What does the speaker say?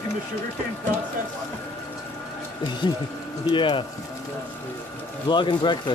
In the sugarcane process? Yeah. Vlogging breakfast.